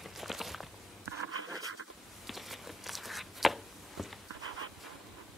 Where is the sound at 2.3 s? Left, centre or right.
Centre.